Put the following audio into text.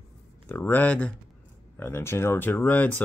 The red, and then change over to red. So